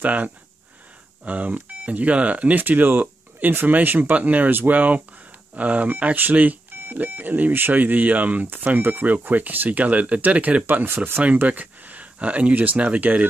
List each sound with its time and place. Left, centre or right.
0.0 s speech: right